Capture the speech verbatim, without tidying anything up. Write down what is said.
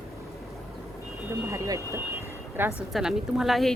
एकदम भारी वाटतं. तर असं चला, मी तुम्हाला हे.